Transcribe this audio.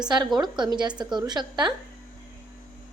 गोड कमी जास्त करू शकता.